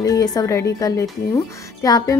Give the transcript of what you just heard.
ये सब रेडी कर लेती हूँ। तो यहाँ पे।